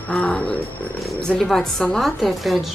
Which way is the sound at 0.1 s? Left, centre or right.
Centre.